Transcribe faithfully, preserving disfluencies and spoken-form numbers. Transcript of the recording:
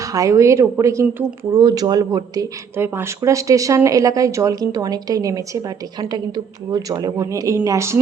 হাইওয়ের ওপরে কিন্তু পুরো জল ভর্তি। তবে পাঁশকুড়া স্টেশন এলাকায় জল কিন্তু অনেকটাই নেমেছে, বাট এখানটা কিন্তু পুরো জলে ভর্তি। এই ন্যাশনাল।